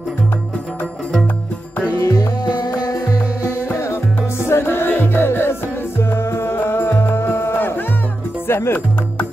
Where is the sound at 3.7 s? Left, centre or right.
Left.